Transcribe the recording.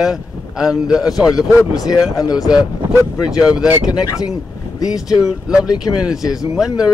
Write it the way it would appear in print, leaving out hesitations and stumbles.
And sorry, the ford was here, and there was a footbridge over there connecting these two lovely communities. And when there